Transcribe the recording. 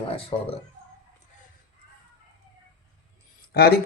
സ്വാഗതം. ആദ്യം.